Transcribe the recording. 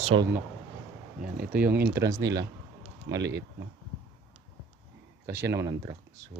Szolnok. Yan, ito yung entrance nila. Maliit, no? Kasya naman ang truck. So,